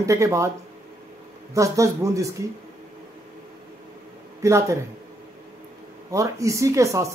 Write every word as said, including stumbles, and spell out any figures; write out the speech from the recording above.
घंटे के बाद दस दस बूंद इसकी पिलाते रहें। और इसी के साथ।